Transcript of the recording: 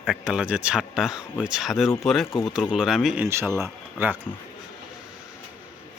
একতলা যে ছাদটা, ওই ছাদের উপরে কবুতরগুলোর আমি ইনশাল্লাহ রাখবো।